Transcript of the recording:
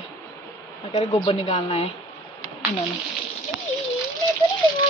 क्या गोबर निकालना है इन्होंने।